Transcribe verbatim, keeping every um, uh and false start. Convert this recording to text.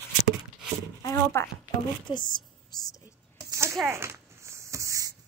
I hope I, I hope this stays. Okay.